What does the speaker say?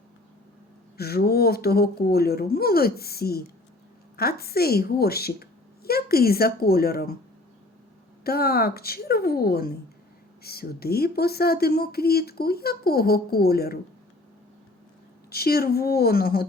Жовтого кольору. Молодці. А цей горщик який за кольором? Так, червоний. Сюди посадимо квітку якого кольору? Червоного.